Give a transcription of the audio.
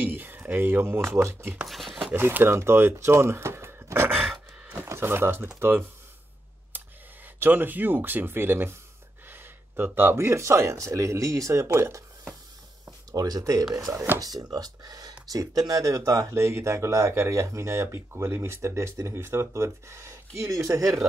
Ei ole mun suosikki. Ja sitten on toi John, sanotaan nyt toi John Hughesin filmi, Weird Science, eli Liisa ja pojat. Oli se TV-sarja vissiin taas. Sitten näitä jotain, leikitäänkö lääkäriä, minä ja pikkuveli Mr. Destiny, ystävät, toverit, Kiljusen herra.